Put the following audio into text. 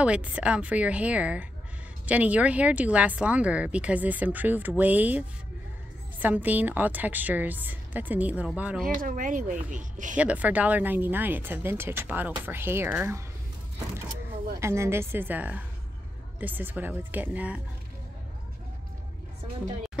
Oh, it's for your hair. Jenny, your hair do last longer because this improved wave something, all textures. That's a neat little bottle. My hair's already wavy. Yeah, but for $1.99, it's a vintage bottle for hair. And then this is what I was getting at. Someone donated.